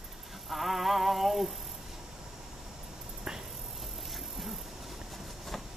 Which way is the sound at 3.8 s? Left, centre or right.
Centre.